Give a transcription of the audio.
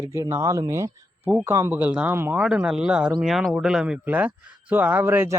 இருக்குது. நாலுமே பூக்காம்புகள் தான். மாடு நல்ல அருமையான உடல் அமைப்பில். So average.